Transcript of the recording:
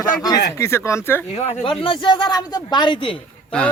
কিসে কনছে? ঘটনা হচ্ছে স্যার, আমি তো বাড়িতে।